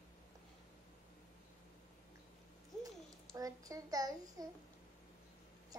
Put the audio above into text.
我吃的是。